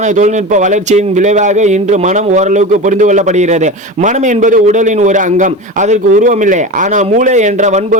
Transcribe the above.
தொழில்நுட்ப வளர்ச்சியின் விளைவாக இன்று மனம் ஓரளவுக்கு புரிந்து கொள்ளப்படுகிறது. மனம் என்பது உடலின் ஒரு அங்கம், அதற்கு உருவமில்லை. ஆனால் மூளை என்ற வன்பொருள்.